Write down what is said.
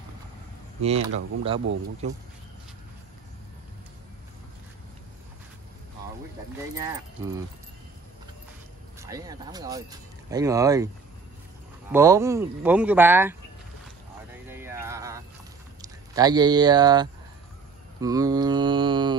Nghe rồi cũng đỡ buồn của chú. Rồi quyết định đi nha. Ừ. 7 hay 8 người? 7 người. 4 với 3. Rồi đi đi. Tại vì.